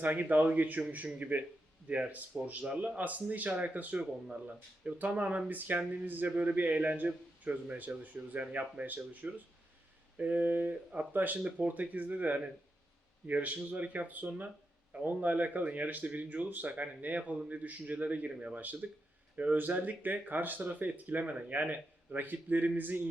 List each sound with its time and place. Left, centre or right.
0.0 s speech: right